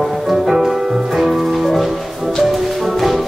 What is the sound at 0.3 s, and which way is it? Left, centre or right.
Music, centre.